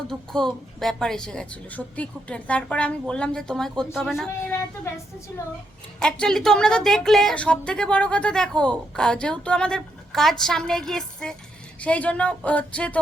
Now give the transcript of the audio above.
দুঃখ ব্যাপার এসে গেছিলো, সত্যিই খুব তারপরে আমি বললাম যে তোমায় করতে হবে না। এরা এত ব্যস্ত ছিল। অ্যাকচুয়ালি তোমরা তো দেখলে, সব থেকে বড় কথা দেখো, যেহেতু আমাদের কাজ সামনে এগিয়ে এসছে, সেই জন্য হচ্ছে।